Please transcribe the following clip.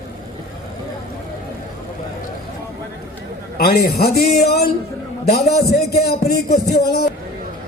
आणि हाजीर ऑन दादा शेळके आपली कुस्ती होणार.